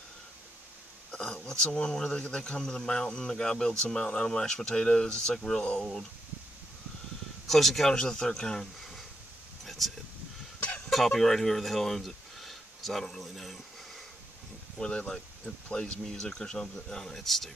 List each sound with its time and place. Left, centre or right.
1.1 s speech: centre
7.4 s speech: centre
9.7 s a sound: centre
10.9 s speech: centre
14.8 s speech: centre